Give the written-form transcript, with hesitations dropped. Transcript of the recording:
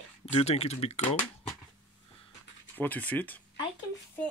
Do you think it will be go? What you fit? I can fit.